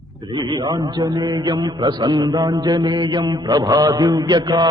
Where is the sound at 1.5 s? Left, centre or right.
Right.